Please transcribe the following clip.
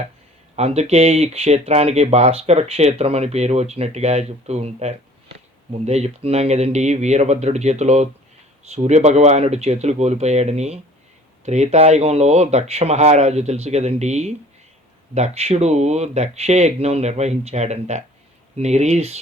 అందుకే ఈ క్షేత్రానికి భాస్కర క్షేత్రం అని పేరు వచ్చినట్టుగా చెప్తూ ఉంటారు. ముందే చెప్తున్నాం కదండి, వీరభద్రుడి చేతిలో సూర్యభగవానుడు చేతులు కోల్పోయాడని. త్రేతాయుగంలో దక్ష మహారాజు తెలుసు కదండి, దక్షుడు దక్షయజ్ఞం నిర్వహించాడంట.